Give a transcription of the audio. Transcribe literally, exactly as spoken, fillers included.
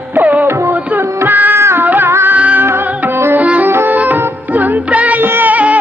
పోవుతున్నావా? సుంతయే.